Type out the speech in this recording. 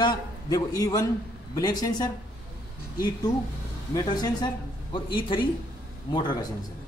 देखो E1 black sensor, E2 metal sensor और E3 motor का सेंसर।